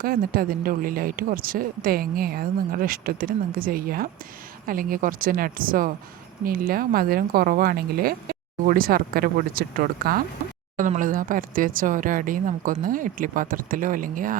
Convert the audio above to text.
എന്നിട്ട് അതിന്റെ ഉള്ളിലായിട്ട് കുറച്ച് തേങ്ങയോ, അത് നിങ്ങളുടെ ഇഷ്ടത്തിന് നിങ്ങൾക്ക് ചെയ്യാം. അല്ലെങ്കിൽ കുറച്ച് നട്ട്സോ, ഇനിയില്ല മധുരം കുറവാണെങ്കിൽ കൂടി ശർക്കര പൊടിച്ചിട്ട് കൊടുക്കാം. അപ്പോൾ നമ്മളിത് പരത്തി വെച്ച ഓരോ അടിയും നമുക്കൊന്ന് ഇഡ്ഡലി പാത്രത്തിലോ അല്ലെങ്കിൽ.